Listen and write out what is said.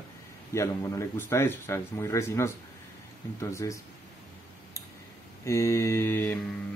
y al hongo no le gusta eso, o sea, es muy resinoso. Entonces,